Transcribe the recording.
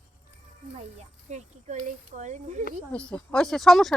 ভাইয়া হ্যাঁ, কি করলে করেন? হয়েছে, সমস্যা।